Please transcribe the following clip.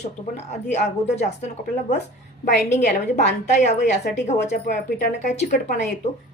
शकतो, पण आधी अगोदर जास्त नको आपल्याला, बस बाइंडिंग यायला म्हणजे बांधता यावं यासाठी गव्हाच्या पिठानं काय चिकटपणा येतो.